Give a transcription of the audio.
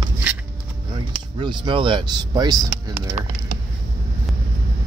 You can really smell that spice in there.